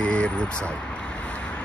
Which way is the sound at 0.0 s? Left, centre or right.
Left.